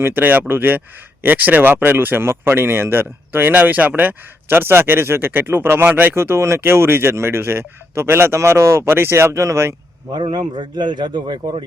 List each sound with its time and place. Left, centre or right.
0.0 s speech: right
10.1 s a man's voice: right